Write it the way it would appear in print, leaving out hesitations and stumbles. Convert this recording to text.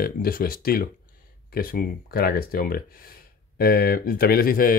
De su estilo, que es un crack este hombre. También les hice.